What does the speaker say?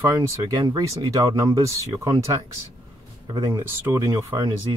Phone, so again, recently dialed numbers, your contacts, everything that's stored in your phone is